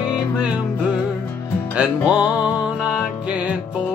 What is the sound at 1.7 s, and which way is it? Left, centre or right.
Music, centre.